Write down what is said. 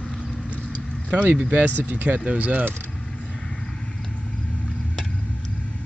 Probably be best if you cut those up.